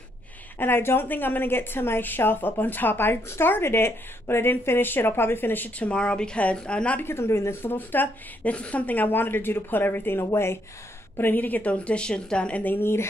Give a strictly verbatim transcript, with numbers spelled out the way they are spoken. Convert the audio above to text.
And I don't think I'm gonna get to my shelf up on top. I started it, but I didn't finish it. I'll probably finish it tomorrow because, uh, not because I'm doing this little stuff. This is something I wanted to do to put everything away. But I need to get those dishes done, and they need